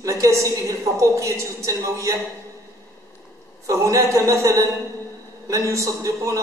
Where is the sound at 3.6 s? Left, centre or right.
Right.